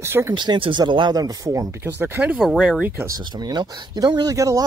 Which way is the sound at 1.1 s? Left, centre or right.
Right.